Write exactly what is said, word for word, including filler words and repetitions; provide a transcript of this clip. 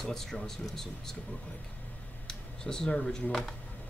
So let's draw and see what this is going to look like. So this is our original.